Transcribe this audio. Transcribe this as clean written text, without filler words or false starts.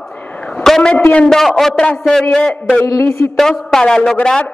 Cometiendo otra serie de ilícitos para lograr